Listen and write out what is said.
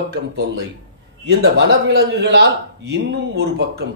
பக்கம் தொல்லை, இந்த வனவிலங்குகளால் இன்னும் ஒரு பக்கம்.